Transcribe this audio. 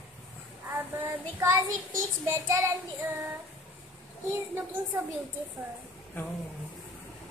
Because he teach better and he is looking so beautiful. Oh.